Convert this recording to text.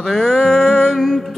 Dentro.